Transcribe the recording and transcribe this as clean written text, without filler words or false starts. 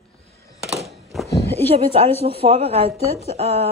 Ich habe jetzt alles noch vorbereitet.